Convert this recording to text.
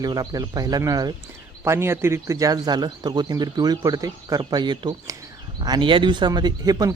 Level आपल्याला पाहायला मिळावे. पाणी अतिरिक्त जास्त झालं तर कोथिंबीर पिवळी पडते, करपा येतो. आणि या दिवसामध्ये हे पण.